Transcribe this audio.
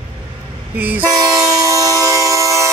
He's.